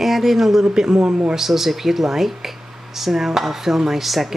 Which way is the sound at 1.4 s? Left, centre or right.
Centre.